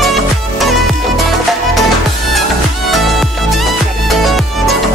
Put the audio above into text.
(no speech)